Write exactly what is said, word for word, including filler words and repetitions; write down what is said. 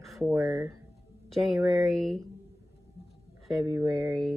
For January, February,